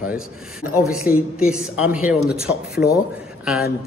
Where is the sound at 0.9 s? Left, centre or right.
Centre.